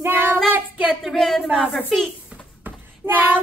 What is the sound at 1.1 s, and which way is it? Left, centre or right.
Female singing, centre.